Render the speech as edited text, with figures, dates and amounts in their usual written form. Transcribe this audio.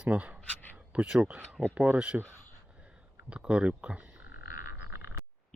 На пучок опаришів. Така рибка.